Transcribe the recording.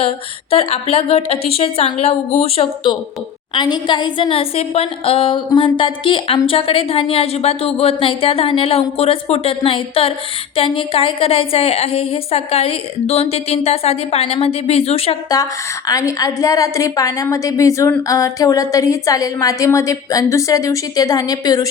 तर आपला घट अतिशय चांगला उगवू शकतो. आणि काही जण असे पण म्हणतात की आमच्याकडे धान्य अजिबात उगवत नाही, त्या धान्याला अंकुरच फुटत नाही. तर त्यांनी काय करायचं आहे, हे सकाळी 2 ते 3 तास आधी पाण्यामध्ये भिजवू शकता आणि आदल्या रात्री पाण्यामध्ये भिजवून ठेवलं तरीही चालेल मातीमध्ये, दुसऱ्या दिवशी ते धान्य पेरू.